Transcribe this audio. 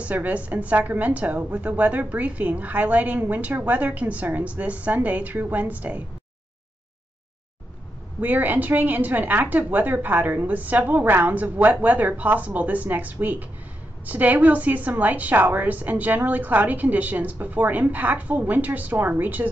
Service in Sacramento with a weather briefing highlighting winter weather concerns this Sunday through Wednesday. We are entering into an active weather pattern with several rounds of wet weather possible this next week. Today we will see some light showers and generally cloudy conditions before an impactful winter storm reaches